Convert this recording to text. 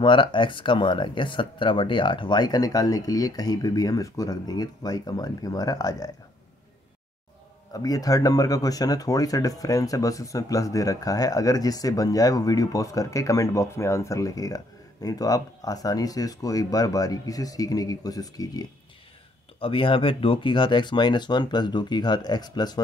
हमारा x का मान आ गया 17/8। y का निकालने के लिए कहीं पे भी हम इसको रख देंगे तो y का मान भी हमारा आ जाएगा। अब ये थर्ड नंबर का क्वेश्चन है, थोड़ी सा डिफरेंस है, बस इसमें प्लस दे रखा है। अगर जिससे बन जाए वो वीडियो पॉज करके कमेंट बॉक्स में आंसर लिखेगा, नहीं तो आप आसानी से इसको एक बार बारीकी से सीखने की कोशिश कीजिए। तो अब यहाँ पे 2 की घात x minus 1 plus 2 की घात x plus 1।